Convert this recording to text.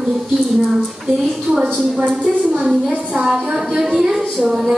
Peppina, per il tuo 50° anniversario di ordinazione.